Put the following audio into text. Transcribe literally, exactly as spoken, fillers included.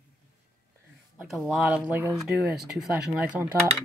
Like a lot of Legos do, it has two flashing lights on top.